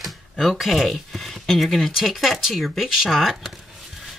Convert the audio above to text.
Okay, and you're going to take that to your Big Shot.